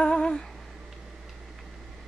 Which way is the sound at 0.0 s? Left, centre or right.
Centre.